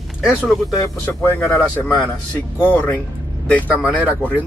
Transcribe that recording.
Eso es lo que ustedes se pueden ganar a la semana si corren de esta manera, corriendo.